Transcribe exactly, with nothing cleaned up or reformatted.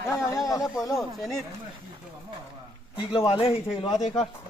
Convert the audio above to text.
Ya ya ya le poi lo senit. Tik lo wale hi thei lo te kha.